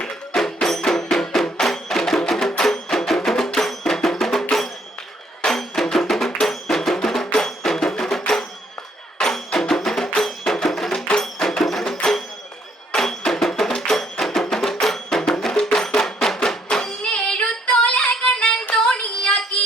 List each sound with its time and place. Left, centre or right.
0.1 s music: centre
1.5 s wood block: centre
2.6 s music: centre
17.0 s child singing: left
17.7 s female singing: left
18.7 s child singing: centre